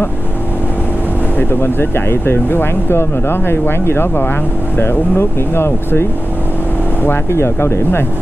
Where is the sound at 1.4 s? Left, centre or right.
Left.